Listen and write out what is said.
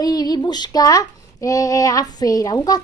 Ir buscar a feira.